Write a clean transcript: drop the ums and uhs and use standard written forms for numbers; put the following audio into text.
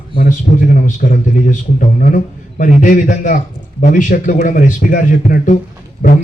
మనస్ఫూర్తిగా నమస్కారాలు తెలియజేసుకుంటా ఉన్నాను. మరి ఇదే విధంగా భవిష్యత్తులో కూడా మరి ఎస్పీ గారు చెప్పినట్టు.